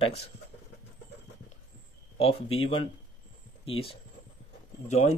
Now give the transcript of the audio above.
Of V1 is joint.